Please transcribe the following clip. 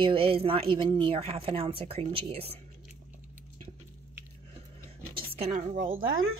Is not even near half an ounce of cream cheese. Just gonna roll them.